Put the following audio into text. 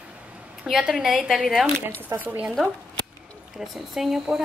Yo ya terminé de editar el video, miren, se está subiendo. Les enseño por